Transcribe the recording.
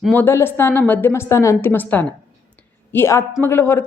ಮೊದಲ ಸ್ಥಾನ, ಮಧ್ಯಮ ಸ್ಥಾನ, ಅಂತಿಮ ಸ್ಥಾನ. ಈ ಆತ್ಮಗಳ ಹೊರತು.